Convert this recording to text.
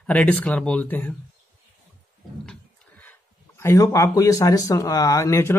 Reddish colour बोलते हैं। I hope आपको ये सारे नेचुरल।